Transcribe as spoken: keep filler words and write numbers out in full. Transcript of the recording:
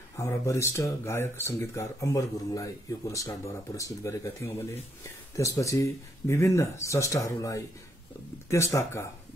हाम्रा वरिष्ठ गायक संगीतकार अम्बर गुरुङलाई यो पुरस्कारद्वारा पुरस्कृत गरेका थियौं भने त्यसपछि विभिन्न स्रष्टाहरूलाई त्यस्ताका।